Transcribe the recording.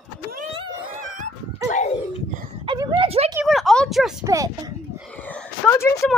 If you're gonna drink, you're gonna ultra spit. Go drink some.